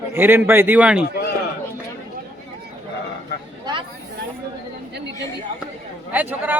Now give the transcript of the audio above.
હિરેનભાઈ દિવાણી. છોકરા.